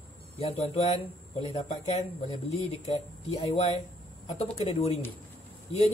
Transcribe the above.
Yang tuan-tuan boleh dapatkan, boleh beli dekat DIY ataupun kedai RM2. Ianya